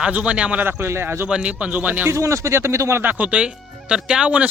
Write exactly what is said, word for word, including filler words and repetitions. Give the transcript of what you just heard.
आजोबांनी आम्हाला दाखवलेलं आहे, आजोबांनी, पंजोबांनी. तीच वनस्पती आता मी तुम्हाला दाखवतोय. तर त्या वनस्पती.